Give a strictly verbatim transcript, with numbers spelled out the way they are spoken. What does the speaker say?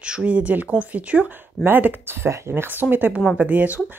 شوية ديال ال confiture مع داك التفاح، يعني خصهم يطيبوا مع بعضياتهم.